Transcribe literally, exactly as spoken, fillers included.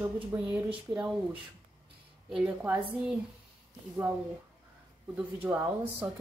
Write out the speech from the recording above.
Jogo de banheiro Espiral Luxo. Ele é quase igual o do vídeo aula, só que